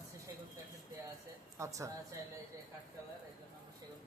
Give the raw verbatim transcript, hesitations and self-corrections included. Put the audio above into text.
আছে, সেগুন কাঠের দেওয়া আছে। আচ্ছা। চাইলে এই যে কাঠ কালার, এই জন্য আমরা সেগুন।